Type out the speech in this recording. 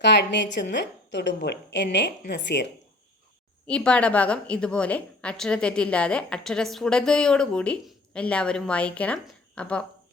കാടിനെ ചെന്ന് തൊടുമ്പോൾ, NA Naseer. ഈ പാഠഭാഗം ഇതുപോലെ അക്ഷരത്തെറ്റില്ലാതെ അക്ഷരസ്ഫുടതയോടുകൂടി എല്ലാവരും വായിക്കണം. അപ്പോൾ.